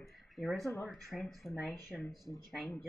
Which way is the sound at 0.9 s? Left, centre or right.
Centre.